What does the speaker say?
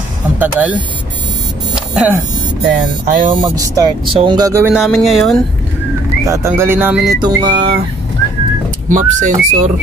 Ang tagal. Then, ayaw mag-start. So, kung gagawin namin ngayon, tatanggalin namin itong map sensor.